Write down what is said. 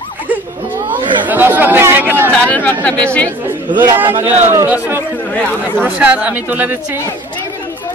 তো দর্শক দেখি এখানে চারের ভাগটা বেশি। দর্শক প্রসাদ আমি তুলে দিচ্ছি।